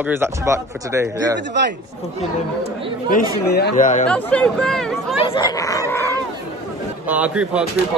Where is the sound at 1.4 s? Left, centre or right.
Right.